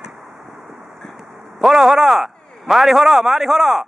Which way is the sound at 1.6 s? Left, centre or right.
Centre.